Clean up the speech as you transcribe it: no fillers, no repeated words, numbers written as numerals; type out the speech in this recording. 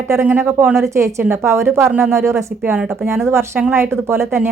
കാറ്ററിങ്ങിനൊക്കെ പോണ ഒരു ചേച്ചിയുണ്ട്. അപ്പോൾ അവർ പറഞ്ഞു തന്നൊരു റെസിപ്പിയാണ് കേട്ടോ. അപ്പോൾ ഞാനത് വർഷങ്ങളായിട്ട് ഇതുപോലെ തന്നെ.